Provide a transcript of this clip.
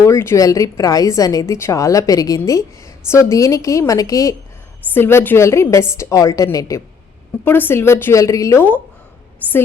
Gold jewellery price అనేది చాలా పెరిగింది. సో దీనికి మనకి silver jewellery best alternative. ఇప్పుడు సిల్వర్ జ్యువెలరీలో.